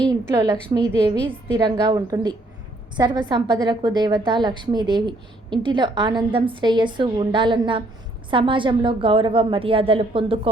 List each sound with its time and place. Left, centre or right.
0.1 s a woman's voice: centre